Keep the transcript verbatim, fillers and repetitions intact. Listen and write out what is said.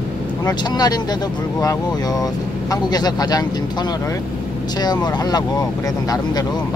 오늘 첫날인데도 불구하고 요 한국에서 가장 긴 터널을 체험을 하려고 그래도 나름대로.